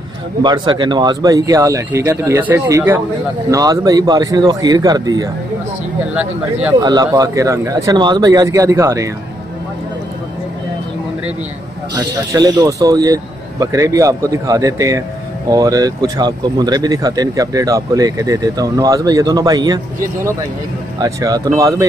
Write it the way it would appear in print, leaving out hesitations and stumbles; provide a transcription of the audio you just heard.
बढ़ सके। नवाज भाई, क्या हाल है? ठीक है, तबीयत से ठीक है? नवाज भाई, बारिश ने तो अखीर कर दी है। ठीक है, अल्लाह की मर्जी। अल्लाह पाक के रंग है। अच्छा नवाज भाई, आज क्या दिखा रहे हैं? मुंदरे भी हैं। अच्छा चले दोस्तों, ये बकरे भी आपको दिखा देते हैं और कुछ आपको मुंदरे भी दिखाते हैं, इनकी अपडेट आपको लेके दे देता हूँ। नवाज भाई, ये दोनों भाई हैं? ये दोनों भाई हैं। अच्छा तो नवाज भाई।